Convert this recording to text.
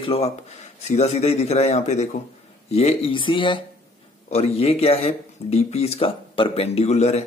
लो आप, सीधा सीधा ही दिख रहा है यहाँ पे। देखो ये EC है और ये क्या है, DP इसका परपेंडिकुलर है।